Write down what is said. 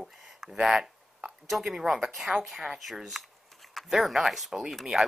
That, don't get me wrong, the cowcatchers, they're nice, believe me. I